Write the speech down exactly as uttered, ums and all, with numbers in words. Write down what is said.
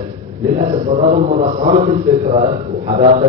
للأسف بالرغم من رصانة الفكرة وحداثة.